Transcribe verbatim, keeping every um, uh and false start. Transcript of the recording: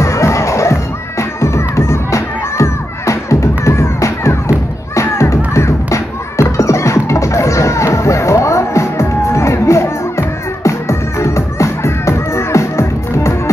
Медведь.